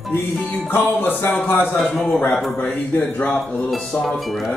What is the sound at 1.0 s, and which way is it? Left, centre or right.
Speech, left.